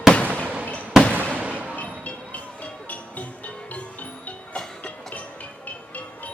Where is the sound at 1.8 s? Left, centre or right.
Left.